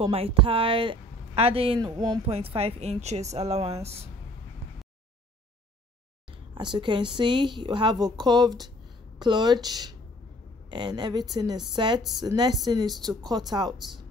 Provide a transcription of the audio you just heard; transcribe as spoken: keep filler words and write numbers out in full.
For my tile, adding one point five inches allowance. As you can see, you have a curved clutch and everything is set. The next thing is to cut out.